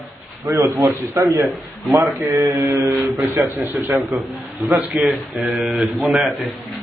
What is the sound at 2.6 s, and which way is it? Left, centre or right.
Speech, right.